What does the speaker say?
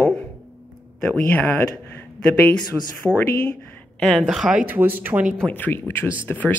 That we had. The base was 40 and the height was 20.3, which was the first.